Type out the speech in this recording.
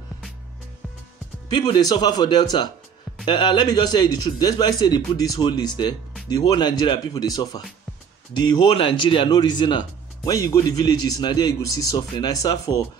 People dey suffer for Delta. Let me just tell you the truth. Despite say they put this whole list, the whole Nigeria people dey suffer. The whole Nigeria, no reason am. When you go the villages, na there you go see suffering. I serve for.